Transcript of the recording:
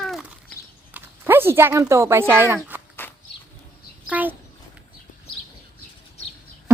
ไผสิจักนำโตไปใช้น่ะ ไป